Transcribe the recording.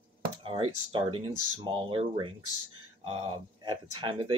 All right, starting in smaller rinks. At the time that they